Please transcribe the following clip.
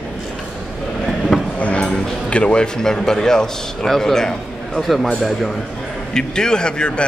And get away from everybody else, it'll go down. I also have my badge on. You do have your badge.